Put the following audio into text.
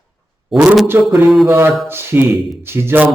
오른쪽 그림과 같이 지점